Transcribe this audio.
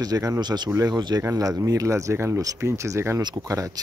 Llegan los azulejos, llegan las mirlas, llegan los pinches, llegan los cucaracheros.